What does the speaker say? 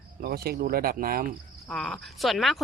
เราก็เช็คดูระดับน้ำ อ๋อ ส่วนมาก